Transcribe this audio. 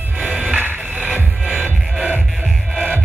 (no speech)